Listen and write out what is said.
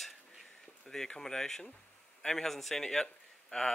The accommodation. Amy hasn't seen it yet.